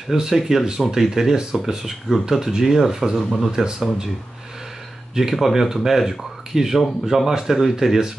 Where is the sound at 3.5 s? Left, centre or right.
Centre.